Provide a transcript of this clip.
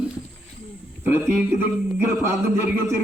ప్రతి ఇంటి దగ్గర ప్రార్థన జరిగేసరికి.